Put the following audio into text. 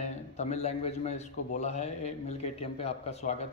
Tamil language में इसको बोला है, मिल्क ATM पे आपका स्वागत।